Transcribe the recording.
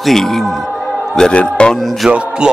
Seen that an unjust